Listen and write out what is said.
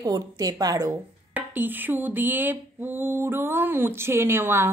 করতে পারো। টিস্যু দিয়ে পুরো মুছে নেওয়া।